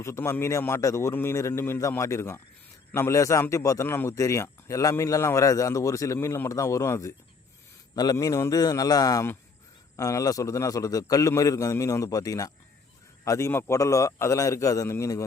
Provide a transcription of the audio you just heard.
சுத்தமாக மீனே மாட்டாது. ஒரு மீன் ரெண்டு மீன் தான் மாட்டியிருக்கும். நம்ம லேசாக அமுத்தி பார்த்தோன்னா நமக்கு தெரியும். எல்லா மீன்லலாம் வராது, அந்த ஒரு சில மீனில் மட்டும் தான் வரும். அது நல்ல மீன் வந்து நல்லா நல்லா சொல்கிறது என்ன சொல்கிறது, கல் மாதிரி இருக்கும் அந்த மீன் வந்து பார்த்திங்கன்னா. அதிகமாக குடலோ அதெல்லாம் இருக்காது அந்த மீனுக்கு.